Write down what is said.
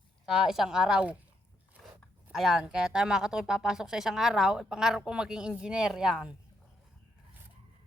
Sa isang araw. Ayan, kaya tayo mga katukoy papasok sa isang araw. Ay, pangarap ko maging engineer, yan.